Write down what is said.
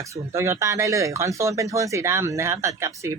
ศูนย์โตโยต้าได้เลย คอนโซลเป็นโทนสีดำนะครับ ตัดกับสี